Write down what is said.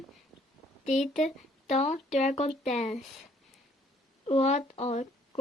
Did the dragon dance. What a